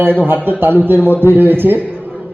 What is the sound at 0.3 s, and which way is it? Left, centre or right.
A man's voice, right.